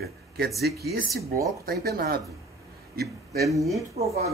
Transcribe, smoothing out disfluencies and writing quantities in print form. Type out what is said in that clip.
Quer dizer que esse bloco está empenado. E é muito provável.